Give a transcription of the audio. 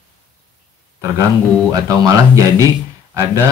terganggu atau malah jadi ada.